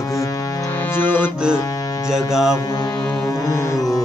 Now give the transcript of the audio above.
जोत जगावो।